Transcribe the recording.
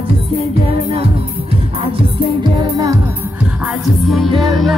Just can't get enough. I just can't get enough. I just can't get enough.